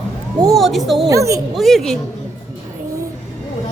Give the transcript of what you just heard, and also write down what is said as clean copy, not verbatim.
오 어딨어? 오. 여기. 여기 여기.